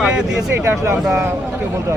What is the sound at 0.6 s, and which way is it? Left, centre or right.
Speech, right.